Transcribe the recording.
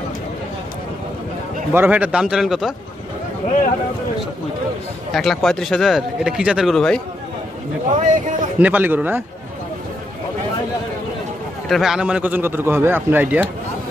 বড় ভাই, এটার দাম চালেন কত? 1,35,000। এটা কি জাতের গরু ভাই? নেপালি গরু না? এটার ভাই আনুমানিক ওজন কতটুকু হবে আপনার আইডিয়া?